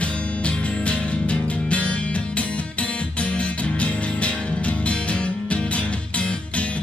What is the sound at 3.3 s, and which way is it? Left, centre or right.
Music, left.